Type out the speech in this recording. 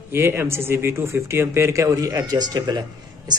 ये MCCB 250 ampere का है और ये एडजस्टेबल है।